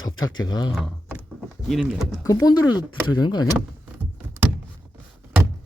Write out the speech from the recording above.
접착제가. 끼는 게 아니라. 그럼 본드로 붙여야 되는 거 아니야?